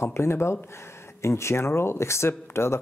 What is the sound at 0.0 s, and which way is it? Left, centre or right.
Speech, left.